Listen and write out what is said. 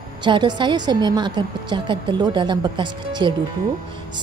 Cara saya, saya memang akan pecahkan telur dalam bekas kecil dulu.